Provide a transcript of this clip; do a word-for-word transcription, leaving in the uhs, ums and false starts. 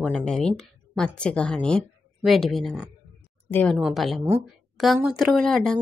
වන බැවින් මත්ස්‍ය ගහණය වැඩි වෙනවා. දෙවනුව බලමු. ගංවතුර වල අඩංගු.